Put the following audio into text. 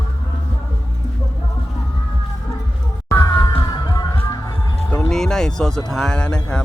ตรงนี้น่าจะโซนสุดท้ายแล้วนะครับ